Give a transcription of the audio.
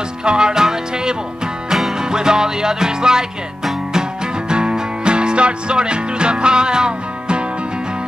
Card on the table with all the others like it. I start sorting through the pile.